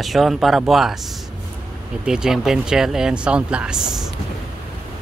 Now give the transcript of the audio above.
Para buwas. With DJ Benchel and Sound Plus.